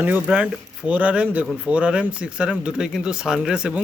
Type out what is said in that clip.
স্থানীয় brand 4RM, দেখুন 4RM 6RM দুটোই কিন্তু সানরেস এবং।